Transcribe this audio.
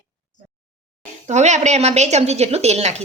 તો હવે આપણે એમાં 2 ચમચી જેટલું તેલ નાખી.